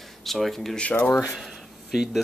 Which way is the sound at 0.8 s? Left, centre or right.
Left.